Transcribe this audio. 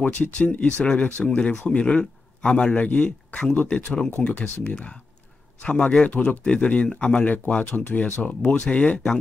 지친 이스라엘 백성들의 후미를 아말렉이 강도떼처럼 공격했습니다. 사막의 도적떼들인 아말렉과 전투에서 모세의